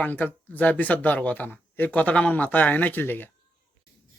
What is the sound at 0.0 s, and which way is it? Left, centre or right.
Speech, left.